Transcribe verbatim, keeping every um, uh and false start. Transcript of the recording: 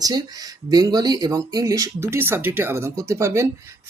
Bengali এবং English দুটি সাবজেক্টে আবেদন করতে পারবেন।